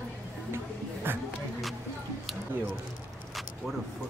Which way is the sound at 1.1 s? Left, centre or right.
Right.